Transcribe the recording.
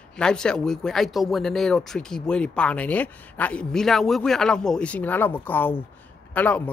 Leipzig အဝေးကွင်းအဲ့သုံးပွဲနည်းနည်းတော့ tricky ပွဲတွေပါနိုင်တယ်။အဲမီလန်အဝေးကွင်းအဲ့လောက်မဟုတ် AC မီလန်အဲ့လောက်မကောင်းဘူး။အဲ့လောက်။